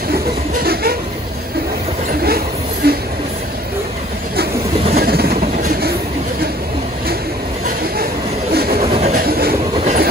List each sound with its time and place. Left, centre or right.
0.6 s vehicle: right
2.0 s a sound: right
4.9 s train: right
8.8 s pigeon: right
9.2 s train: right